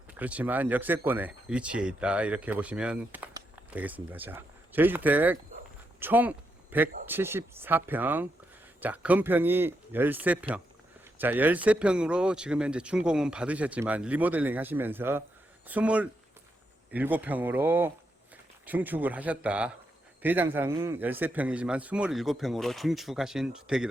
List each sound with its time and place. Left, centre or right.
0.1 s speech: centre